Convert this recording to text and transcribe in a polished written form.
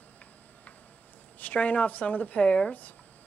Strain off some of the pears.